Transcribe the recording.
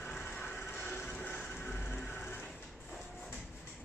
(no speech)